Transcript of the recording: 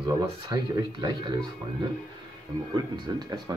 So, aber das zeige ich euch gleich alles, Freunde. Wenn wir unten sind, erstmal.